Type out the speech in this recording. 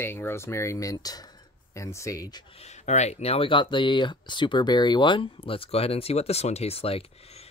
Rosemary, mint, and sage. All right, now we got the Superberry one. Let's go ahead and see what this one tastes like.